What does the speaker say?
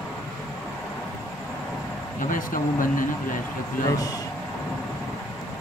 अबे इसका वो बंद है ना, फ्लैश। फ्लैश।